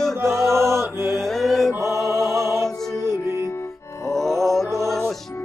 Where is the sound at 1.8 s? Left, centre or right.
Left.